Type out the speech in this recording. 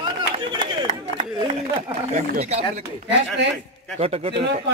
Cash prize.